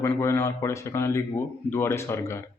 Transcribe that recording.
Open করে নেওয়ার পরে সেখানে লিখব দুয়ারে সরকার।